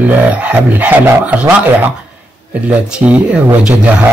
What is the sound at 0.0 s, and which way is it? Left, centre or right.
Speech, centre.